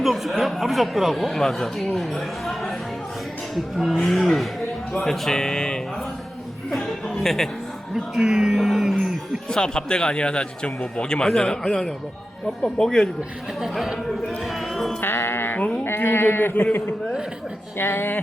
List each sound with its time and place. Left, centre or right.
0.0 s speech: centre
3.5 s speech: centre
6.7 s speech: centre
7.9 s speech: centre
8.5 s speech: centre
9.5 s speech: centre
13.6 s speech: centre
15.0 s music: left
15.8 s speech: left
17.7 s speech: left